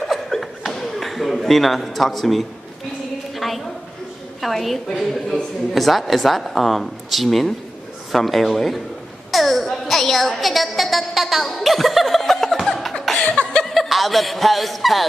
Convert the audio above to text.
Lena, talk to me. Hi. How are you? Is that Jimin from AOA? Oh, I'm a post.